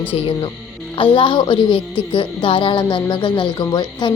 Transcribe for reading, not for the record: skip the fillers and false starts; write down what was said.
ചെയ്യുന്നു. അള്ളാഹു ഒരു വ്യക്തിക്ക് ധാരാളം നന്മകൾ നൽകുമ്പോൾ തന്റെ